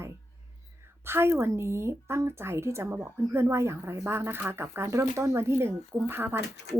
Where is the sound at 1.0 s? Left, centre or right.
Right.